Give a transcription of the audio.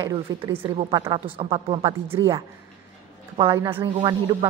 Idul Fitri 1444 Hijriah. Kepala Dinas Lingkungan Hidup.